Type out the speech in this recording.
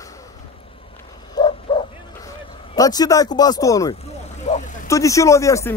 Dar ce dai cu bastonul? Tu de ce lovești?